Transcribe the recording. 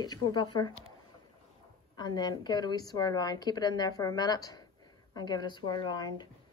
H4 buffer, and then give it a wee swirl round. Keep it in there for a minute and give it a swirl round.